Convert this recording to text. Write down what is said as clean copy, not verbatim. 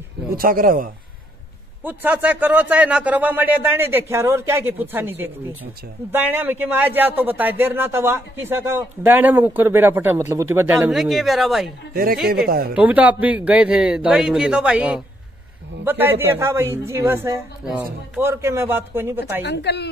पूछा करे वा? पूछा चाहे करो चाहे ना करो, वा मड़े दाने देखा और क्या की पूछा नहीं देखती। अच्छा। दाने में कि मैं आ जा तो बता देर ना तो वा किसा का। दाने में कुकर बेरा पटा, मतलब होती बात दाने में। हमने के बेरा भाई। तेरे के बताया फिर? तो भी तो आप भी गए थे दाने गई थी तो भाई। हाँ। बता दिया था भाई, जीवस है। हाँ। और के मैं बात को नहीं बताई। अंकल।